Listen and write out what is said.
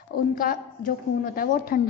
उनका जो खून होता है वो ठंडा।